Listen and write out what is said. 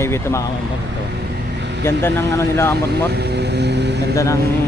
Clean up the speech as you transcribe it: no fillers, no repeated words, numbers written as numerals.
Highway ito mga kamurmur ito. Ganda ng ano nila, kamurmur. Ganda ng